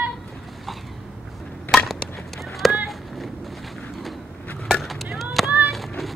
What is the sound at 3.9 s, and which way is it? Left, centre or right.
Vehicle, centre.